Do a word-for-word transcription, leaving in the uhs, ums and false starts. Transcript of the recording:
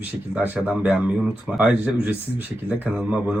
Bir şekilde aşağıdan beğenmeyi unutma. Ayrıca ücretsiz bir şekilde kanalıma abone